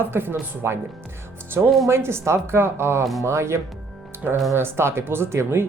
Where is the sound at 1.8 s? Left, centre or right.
Right.